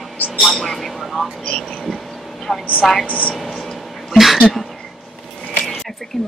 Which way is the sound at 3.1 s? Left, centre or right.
Left.